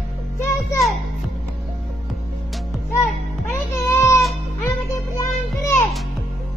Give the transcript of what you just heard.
Sir, sir. Sir, पढ़े अनुमति प्रदान करें।